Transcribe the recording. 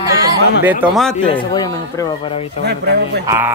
De tomate. Y la cebolla no se prueba para ahorita. No se prueba, pues. Ah.